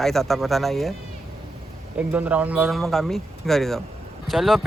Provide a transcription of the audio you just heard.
काहीच आता पता नाही आहे. एक दोन राऊंड मारून मग आम्ही घरी जाऊ. चलो.